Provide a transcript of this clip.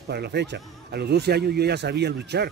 Para la fecha. A los 12 años yo ya sabía luchar.